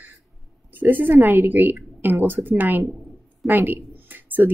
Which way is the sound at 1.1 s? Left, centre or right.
Right.